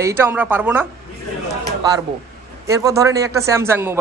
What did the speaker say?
এইটা আমরা পারবো না? পারবো। এরপর ধরেন এই একটা স্যামসাং মোবাইল।